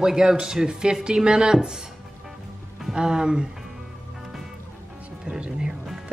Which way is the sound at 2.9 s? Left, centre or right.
Centre.